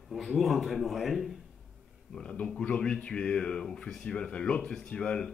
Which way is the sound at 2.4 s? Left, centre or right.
Centre.